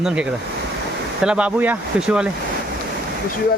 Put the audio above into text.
दोन खेकडं. चला बाबू, या पिशवीवाले.